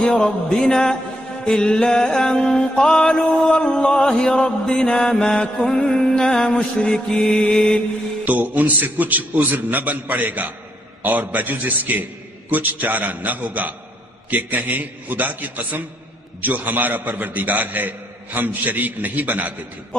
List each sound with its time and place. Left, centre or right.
0.0 s music: centre
8.3 s a man's voice: right